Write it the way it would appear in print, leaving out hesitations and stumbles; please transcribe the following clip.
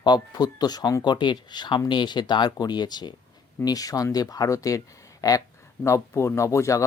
অভ্যুত্থ সংকটের সামনে এসে দাঁড় করিয়েছে। নিঃসন্দেহে ভারতের এক নব্য নবজাগরণ।